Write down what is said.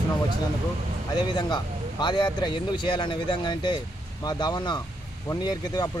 వచ్చినందుకు. అదేవిధంగా పాదయాత్ర ఎందుకు చేయాలనే విధంగా అంటే మా దావన్న 1 ఇయర్ క్రితం అప్పుడు.